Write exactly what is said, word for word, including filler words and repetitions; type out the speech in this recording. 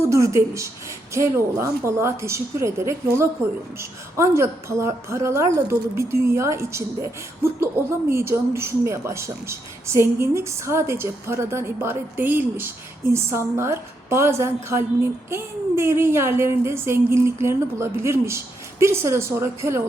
Budur demiş. Keloğlan balığa teşekkür ederek yola koyulmuş. Ancak paralarla dolu bir dünya içinde mutlu olamayacağını düşünmeye başlamış. Zenginlik sadece paradan ibaret değilmiş. İnsanlar bazen kalbinin en derin yerlerinde zenginliklerini bulabilirmiş. Bir süre sonra Keloğlan